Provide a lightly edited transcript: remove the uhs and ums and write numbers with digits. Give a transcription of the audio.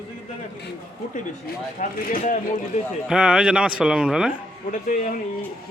হ্যাঁ, ওই যে নামাজ পড়লাম আমরা না? ওটা তো এখন।